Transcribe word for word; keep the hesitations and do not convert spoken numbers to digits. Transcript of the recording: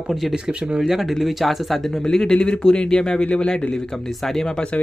आपको नीचे डिस्क्रिप्शन में मिल जाएगा। डिलीवरी चार से सात दिन में मिलेगी। डिलीवरी पूरे इंडिया में अवेलेबल है। डिलीवरी कंपनी सारी हमारे पास।